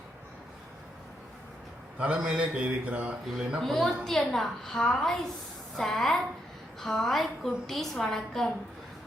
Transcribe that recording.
தலைமையிலே கை வைக்கிறா. இவளை என்ன பண்ணலாம்? மூர்த்தி அண்ணா, hi sir, hi குட்டீஸ், வணக்கம்.